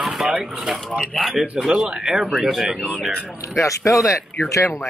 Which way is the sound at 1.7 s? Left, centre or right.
Centre.